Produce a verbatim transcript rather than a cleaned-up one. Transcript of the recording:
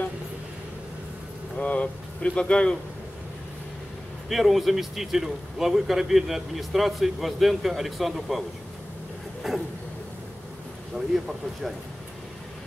Э, Предлагаю первому заместителю главы корабельной администрации Гвозденко Александру Павловичу. Дорогие портовчане,